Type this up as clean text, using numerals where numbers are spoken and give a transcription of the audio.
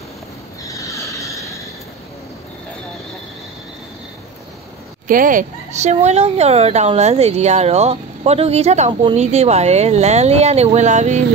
ကဲရှင်မွေးလုံးမျော်တော်တောင်လမ်းစီကြီးကတော့ပေါ်တူဂီထက်တောင်ပိုနီးသေးပါတယ်။လမ်းလေးကနေဝင်လာပြီး